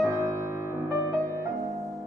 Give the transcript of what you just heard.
(no speech)